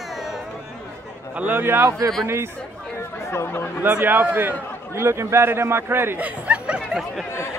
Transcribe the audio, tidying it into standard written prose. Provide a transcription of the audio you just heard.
I love your outfit, Bernice. Love your outfit. You looking better than my credit.